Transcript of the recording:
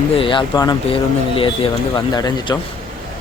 வந்து யாழ்ப்பாணம் பேருந்து நிலையத்தை வந்து அடைஞ்சிட்டோம்.